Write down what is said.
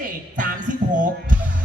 36